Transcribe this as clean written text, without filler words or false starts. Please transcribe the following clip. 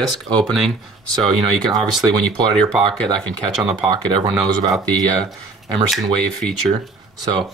Disc opening. So, you know, you can obviously, when you pull it out of your pocket, that can catch on the pocket. Everyone knows about the Emerson Wave feature. So.